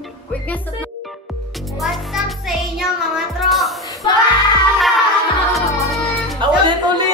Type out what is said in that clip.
Wait nga, stop na. What's up sa inyo mga tro? Ah, ulit, ulit!